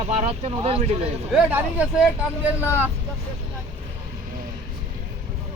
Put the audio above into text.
পার হচ্ছেন ওদের মিডিলে। এ ডানি গেছে, টান দেন না।